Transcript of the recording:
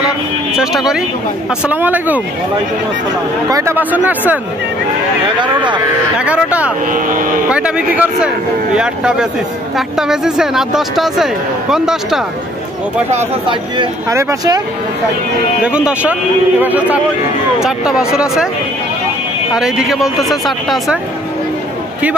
চেষ্টা করি। আসসালামু আলাইকুম। ওয়ালাইকুম আসসালাম। কয়টা বাছুর নিয়ে আসছেন? 11টা। 11টা। কয়টা বিক্রি করছেন? একটা বেচিস। একটা বেচেছেন, আর 10টা আছে। কোন 10টা? ও পাশে আছে চারটে। আর এ পাশে দেখুন দর্শক, এ পাশে চারটা বাছুর আছে, আর এইদিকে বলতেছে 4টা আছে। কি?